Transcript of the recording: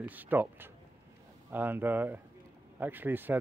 It stopped and actually said.